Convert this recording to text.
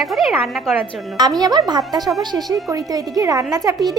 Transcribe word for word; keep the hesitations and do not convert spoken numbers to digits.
রান্না করার জন্য। আমি আবার ভাতটা সবার শেষেই করি, তো এদিকে রান্না চাপিয়ে।